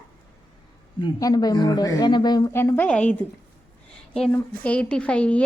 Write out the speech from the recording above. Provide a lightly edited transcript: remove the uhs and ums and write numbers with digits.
83, 80, 85, 85.